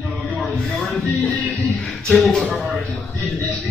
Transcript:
제목.